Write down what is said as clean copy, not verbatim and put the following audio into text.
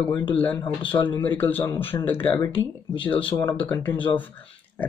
Going to learn how to solve numericals on motion under gravity, which is also one of the contents of